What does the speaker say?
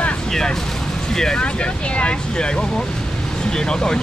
四个来，四个来，四个来，四个来，我四个老到。